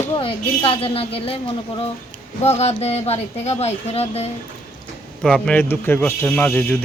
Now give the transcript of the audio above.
একদিন কাজে না গেলে মনে করো বগা দেয়, বাড়ি থেকে বাই করে দেয়। তো আপনার এই দুঃখের কষ্টের মাঝে যদি